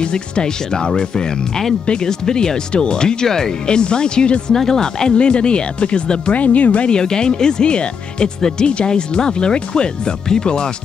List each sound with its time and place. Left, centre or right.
0.0 s speech: left
3.6 s speech: left
4.6 s speech: centre
5.1 s speech: left
6.3 s speech: left
7.1 s speech: left
8.4 s speech: left
8.6 s speech: left